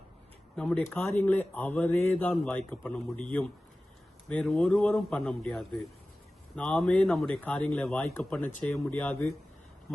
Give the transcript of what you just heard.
நம்முடைய காரியங்களை அவரே தான் வாய்க்க பண்ண முடியும். வேறு ஒருவரும் பண்ண முடியாது. நாமே நம்முடைய காரியங்களை வாய்க்க பண்ண செய்ய முடியாது.